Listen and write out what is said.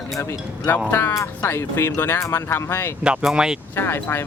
นี่นะพี่แล้วถ้าใส่ฟิล์มตัวเนี้ยมันทำให้ drop ลงมาอีก ใช่ไฟ